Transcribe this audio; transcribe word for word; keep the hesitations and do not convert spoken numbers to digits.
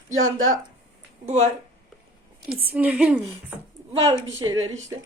Yanda bu var. İsmini bilmiyorum. Var bir şeyler işte.